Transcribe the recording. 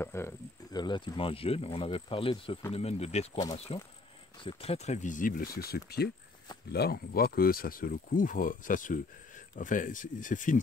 relativement jeune. On avait parlé de ce phénomène de desquamation. C'est très très visible sur ce pied. Là, on voit que ça se recouvre, enfin, ces fines.